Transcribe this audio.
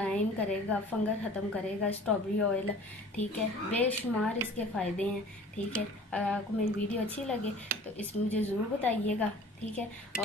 मुलायम करेगा, फंगल ख़त्म करेगा, स्ट्रॉबेरी ऑयल, ठीक है। बेशुमार इसके फ़ायदे हैं, ठीक है। अगर आपको मेरी वीडियो अच्छी लगे तो इसमें मुझे ज़रूर बताइएगा, ठीक है।